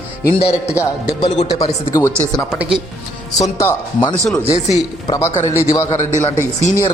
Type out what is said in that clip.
ఇండైరెక్ట్గా దెబ్బలు కొట్టే పరిస్థితికి వచ్చేసినప్పటికీ సొంత మనుషులు జేసీ ప్రభాకర్ రెడ్డి, దివాకర్ రెడ్డి లాంటి సీనియర్